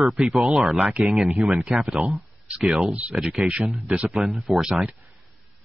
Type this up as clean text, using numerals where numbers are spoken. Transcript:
People are lacking in human capital, skills, education, discipline, foresight.